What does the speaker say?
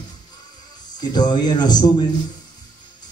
Que todavía no asumen.